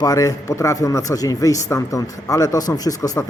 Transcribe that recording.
Pary potrafią na co dzień wyjść stamtąd, ale to są wszystko